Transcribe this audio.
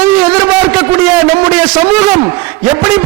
எதிர்பார்க்கக்கூடிய நம்முடைய சமூகம் எப்படி?